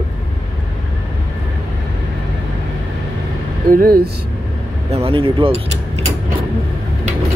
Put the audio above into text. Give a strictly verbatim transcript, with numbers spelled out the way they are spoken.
It is. Damn, I need new gloves.